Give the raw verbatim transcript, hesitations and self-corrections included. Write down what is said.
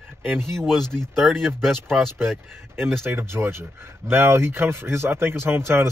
And he was the thirtieth best prospect in the state of Georgia. Now, he comes from his, I think his hometown is